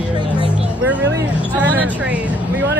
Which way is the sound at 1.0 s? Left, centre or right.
Right.